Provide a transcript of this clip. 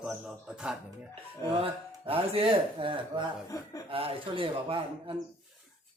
ตอนออกอากาศอย่างเนี้ย เออเอาสิเออว่าไอ้โชเล่บอกว่าอัน